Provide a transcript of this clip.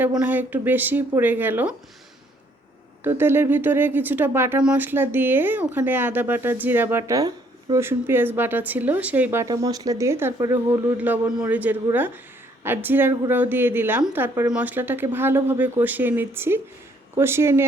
মনে হয় একটু বেশি পড়ে গেল। তো তেলের ভিতরে কিছুটা বাটা মশলা দিয়ে, ওখানে আদা বাটা, জিরা বাটা, রসুন পেঁয়াজ বাটা ছিল, সেই বাটা মশলা দিয়ে তারপরে হলুদ, লবণ, মরিচের গুঁড়া আর জিরার গুঁড়াও দিয়ে দিলাম। তারপরে মশলাটাকে ভালোভাবে কষিয়ে নিচ্ছি। কষিয়ে।